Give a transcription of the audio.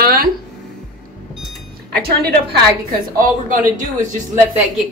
On. I turned it up high because all we're going to do is just let that get